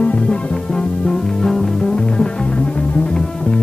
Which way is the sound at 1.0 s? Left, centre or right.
Centre.